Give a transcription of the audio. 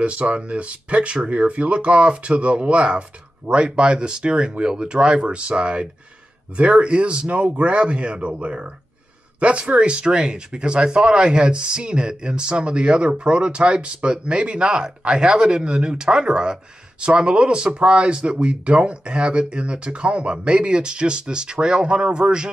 On this picture here, if you look off to the left, right by the steering wheel, the driver's side, there is no grab handle there. That's very strange because I thought I had seen it in some of the other prototypes, but maybe not. I have it in the new Tundra, so I'm a little surprised that we don't have it in the Tacoma. Maybe it's just this Trailhunter version.